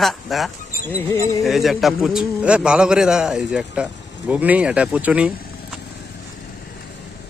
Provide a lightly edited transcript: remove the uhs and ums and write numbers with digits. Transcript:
দেখা, এই যে একটা ভালো করে দেখা, এই যে একটা ঘুগনি, এটা পুচুনি।